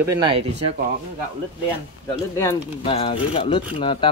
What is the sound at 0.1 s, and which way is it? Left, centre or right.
Speech, centre.